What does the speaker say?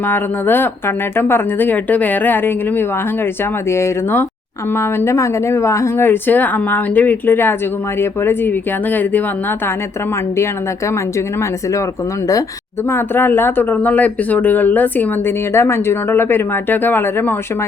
മാറുന്നത്. കണ്ണേട്ടൻ പറഞ്ഞത് കേട്ട് വേറെ ആരെങ്കിലും വിവാഹം കഴിച്ചാൽ മതിയായിരുന്നു. അമ്മാവന്റെ മകനെ വിവാഹം കഴിച്ച് അമ്മാവന്റെ വീട്ടിൽ രാജകുമാരിയെ പോലെ ജീവിക്കാമെന്ന് കരുതി വന്നാൽ താൻ എത്ര മണ്ടിയാണെന്നൊക്കെ മഞ്ജു ഇങ്ങനെ മനസ്സിൽ ഓർക്കുന്നുണ്ട്. ഇത് മാത്രമല്ല, തുടർന്നുള്ള എപ്പിസോഡുകളിൽ സീമന്തിനിയുടെ മഞ്ജുവിനോടുള്ള പെരുമാറ്റമൊക്കെ വളരെ മോശമായി.